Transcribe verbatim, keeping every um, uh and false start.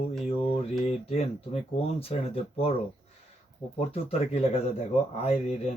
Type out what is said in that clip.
You read in? তুমি কোন শ্রেণীতে পড়ো? ও প্রত্যুত্তরে কি লেখা যায় দেখো, I read in.